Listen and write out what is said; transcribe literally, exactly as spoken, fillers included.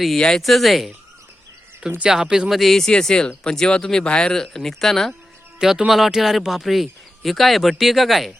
यायचंच आहे. तुमच्या ऑफिसमध्ये ए सी असेल, पण जेव्हा तुम्ही बाहेर निघता ना, तेव्हा तुम्हाला वाटेल, अरे बापरे, हे काय भट्टी आहे का काय?